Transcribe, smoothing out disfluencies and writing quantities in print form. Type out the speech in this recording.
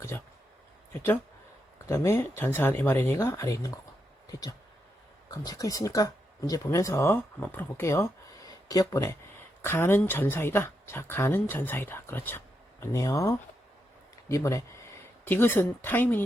그죠? 됐죠? 그 다음에 전사한 mRNA가 아래에 있는 거고. 됐죠? 그럼 체크했으니까 문제 보면서 한번 풀어볼게요. 기역번에 가는 전사이다. 자, 가는 전사이다. 그렇죠. 맞네요. 2번에 디귿은 타이민이.